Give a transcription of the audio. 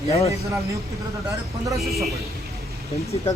एक जणाला नियुक्ती केलं तर डायरेक्ट 1500 सापडले. त्यांची.